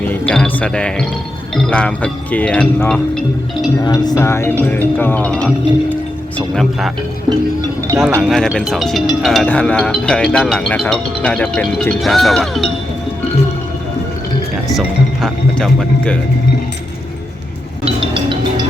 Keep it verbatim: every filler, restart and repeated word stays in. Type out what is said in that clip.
มีการแสดง รามพระเกียรติเนาะ ด้านซ้ายมือก็ ส่งน้ำพระ ด้านหลังน่าจะเป็นเสาชิงเอ่อด้านละเอ่อด้านหลังนะครับ น่าจะเป็นชิงช้าสวรรค์ เนี่ยส่งน้ำพระประจำวันเกิด